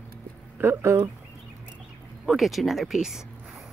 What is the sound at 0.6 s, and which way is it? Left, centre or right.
Speech, right.